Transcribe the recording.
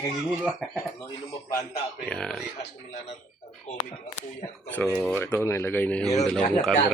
Yan. So, ito, nailagay na yung dalawang camera.